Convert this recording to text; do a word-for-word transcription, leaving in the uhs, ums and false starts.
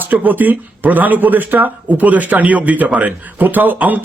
রাষ্ট্রপতি, প্রধান উপদেষ্টা, উপদেষ্টা নিয়োগ দিতে পারেন। কোথাও।